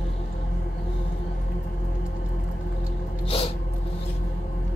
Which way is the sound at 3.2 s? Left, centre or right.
Left.